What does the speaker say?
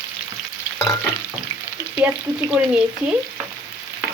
পেঁয়াজ কুচি করে নিয়েছি।